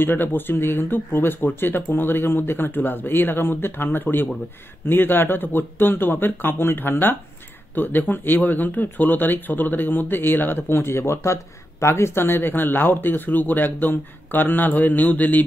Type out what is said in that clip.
গুজরাটের পশ্চিম দিকে কিন্তু প্রবেশ করছে। এটা 15 তারিখের মধ্যে এখানে চলে আসবে। এই এলাকার মধ্যে ঠান্ডা ছড়িয়ে পড়বে। নীল কালারটা হচ্ছে অত্যন্ত মাপের কাঁপুনি ঠান্ডা। তো দেখুন এইভাবে কিন্তু 16 তারিখ 17 তারিখের মধ্যে এই এলাকাতে পৌঁছে যাবে। অর্থাৎ পাকিস্তানের এখানে লাহোর থেকে শুরু করে একদম কার্নাল হয়ে নিউ দিল্লি,